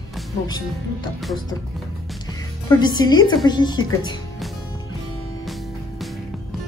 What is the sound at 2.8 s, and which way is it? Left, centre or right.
Speech, centre.